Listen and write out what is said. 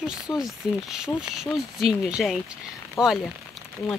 Chuchuzinho, chuchuzinho, gente. Olha, um